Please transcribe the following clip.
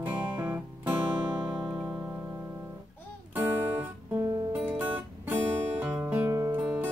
(no speech)